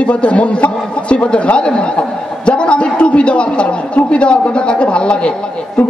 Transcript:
সিফাতে মুনফাক, সিফাতে গায়রে মুনফাক। যেমন আমি টুপি দেওয়ার কারণে তাকে ভাল লাগে, টুপি।